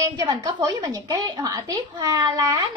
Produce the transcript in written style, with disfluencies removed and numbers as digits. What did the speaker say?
Cho mình có phối với mình những cái họa tiết hoa lá.